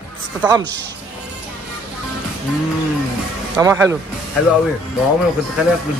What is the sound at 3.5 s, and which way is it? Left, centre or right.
Speech, centre.